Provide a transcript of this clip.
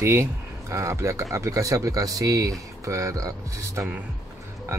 Aplikasi-aplikasi bersistem.